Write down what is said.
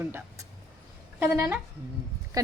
ఉంటా కదా నాన్న.